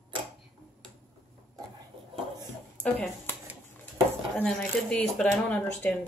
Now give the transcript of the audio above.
Okay. And then I did these, but I don't understand.